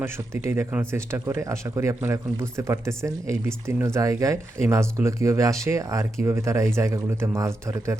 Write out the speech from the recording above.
সত্যিটাই দেখানোর চেষ্টা করে। আশা করি আপনারা এখন বুঝতে পারতেছেন এই বিস্তীর্ণ জায়গায় এই মাছগুলো কিভাবে আসে আর কিভাবে তারা এই জায়গাগুলোতে মাছ ধরে। তো।